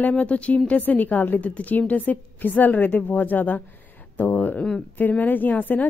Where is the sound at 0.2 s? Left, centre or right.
Left.